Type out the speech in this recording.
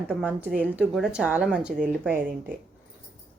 మంచిది, హెల్త్ కూడా చాలా మంచిది ఎల్లిపాయ తింటే.